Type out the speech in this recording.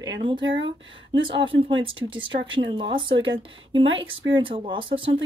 Animal Tarot, and this often points to destruction and loss. So again, you might experience a loss of something.